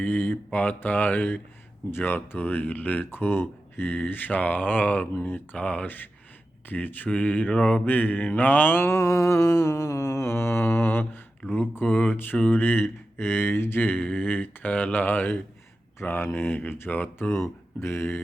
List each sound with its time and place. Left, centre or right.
0.0 s speech: left
5.5 s mantra: left
6.7 s speech: left
7.1 s mantra: left
8.9 s mantra: left
11.5 s speech: left